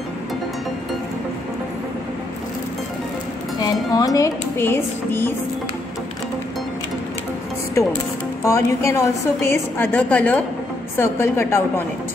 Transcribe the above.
And on it paste these stones, or you can also paste other color circle cutout on it.